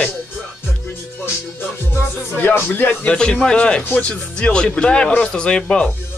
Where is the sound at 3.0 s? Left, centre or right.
Centre.